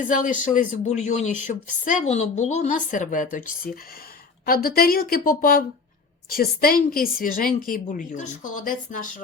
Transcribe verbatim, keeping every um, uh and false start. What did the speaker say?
Залишились в бульйоні, щоб все воно було на серветочці. А до тарілки попав чистенький, свіженький бульйон. Тож холодець наш.